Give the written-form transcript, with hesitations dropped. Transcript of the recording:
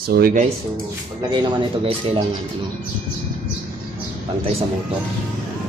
So guys, so paglagay naman ito guys, kailangan ano, pantay sa motor.